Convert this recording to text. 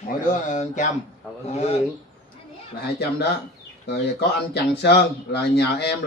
Mỗi đứa 100 là 200 đó. Rồi có anh Trần Sơn là nhờ em.